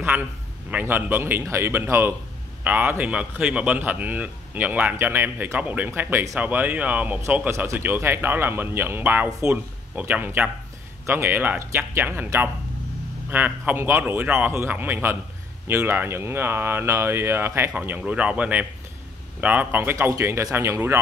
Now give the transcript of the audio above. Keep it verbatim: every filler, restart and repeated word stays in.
Thanh, màn hình vẫn hiển thị bình thường. Đó, thì mà khi mà bên Thịnh nhận làm cho anh em thì có một điểm khác biệt so với một số cơ sở sửa chữa khác, đó là mình nhận bao full một trăm phần trăm, có nghĩa là chắc chắn thành công ha, không có rủi ro hư hỏng màn hình như là những nơi khác họ nhận rủi ro với anh em. Đó, còn cái câu chuyện tại sao nhận rủi ro.